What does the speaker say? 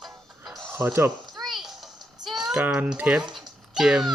ขอจบ การ test เกม